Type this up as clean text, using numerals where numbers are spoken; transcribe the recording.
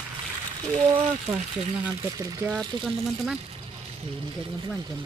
Wah, pasirnya hampir terjatuh kan teman-teman. Ini dia teman-teman.